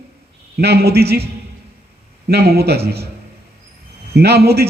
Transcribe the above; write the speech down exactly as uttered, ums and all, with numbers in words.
না মোদিজির, না মমতাজির, না মোদি।